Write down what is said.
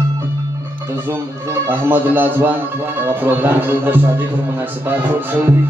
د زوم احمد الله ځوان دغه پروګرام چې د شادۍ پر مناسبت جوړ شوی دی.